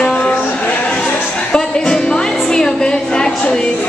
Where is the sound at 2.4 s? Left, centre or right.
Centre.